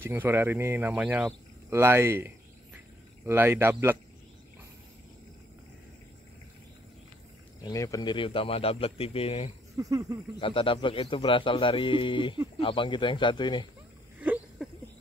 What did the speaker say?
Sore hari ini namanya Lai Dablek. Ini pendiri utama Dablek TV ini. Kata Dablek itu berasal dari abang kita yang satu ini.